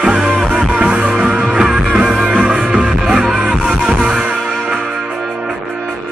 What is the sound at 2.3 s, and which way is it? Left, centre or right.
Music, centre.